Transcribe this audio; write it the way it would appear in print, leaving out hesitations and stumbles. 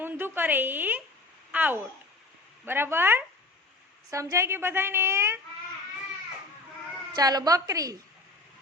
ઊંધું કરે ઈ આઉટ. બરાબર? સમજાઈ ગયું બધાને? ચાલો, બકરી.